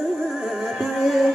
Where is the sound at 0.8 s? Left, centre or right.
Centre.